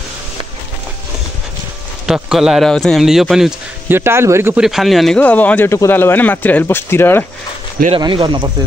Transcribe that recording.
टक्क लाएर अब चाहिँ हामीले यो पनि यो टाइलभरिको पुरै फाल्ने भनेको अब अझ एउटा कोदालो भएन माथि हेलपोस्टतिरबाट लिएर भए पनि गर्नुपर्छ।